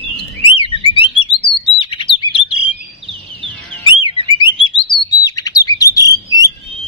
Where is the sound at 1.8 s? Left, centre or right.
Left.